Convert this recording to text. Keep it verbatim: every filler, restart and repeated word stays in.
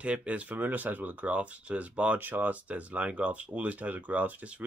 tip is familiarize with the graphs. So there's bar charts, there's line graphs, all those types of graphs. Just